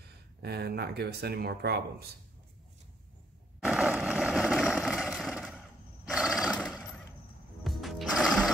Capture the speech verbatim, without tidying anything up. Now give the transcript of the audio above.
and not give us any more problems.